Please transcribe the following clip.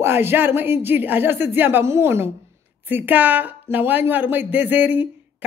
Aja harimwa Injili, aja risedziya amba mwono, tsika na wanyu harimwa idésert,